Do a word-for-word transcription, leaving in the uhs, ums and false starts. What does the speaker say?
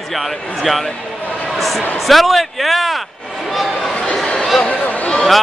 He's got it. He's got it. S- settle it, yeah!